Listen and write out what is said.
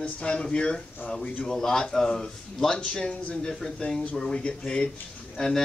This time of year, we do a lot of luncheons and different things where we get paid. And then